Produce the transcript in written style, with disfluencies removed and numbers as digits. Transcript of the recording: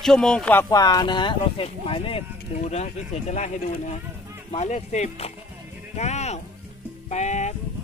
ชั่วโมงกว่าๆนะฮะเราเสร็จหมายเลขดูนะพี่เสือจะไล่ให้ดูนะฮะหมายเลข10 9 8